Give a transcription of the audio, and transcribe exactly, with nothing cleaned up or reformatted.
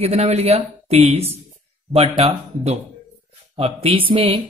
कितना मिल गया, तीस बटा दो। अब तीस में।